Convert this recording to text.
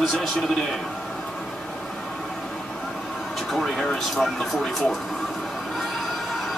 Possession of the day. Jacory Harris from the 44.